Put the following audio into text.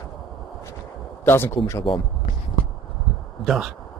Da ist ein komischer Baum. Da.